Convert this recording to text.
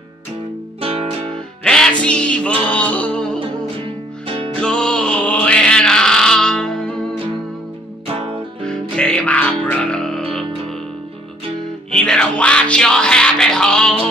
That's evil going on. Tell you, my brother, you better watch your happy home.